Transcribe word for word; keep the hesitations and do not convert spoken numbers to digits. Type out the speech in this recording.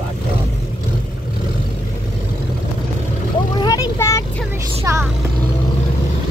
Well, we're heading back to the shop.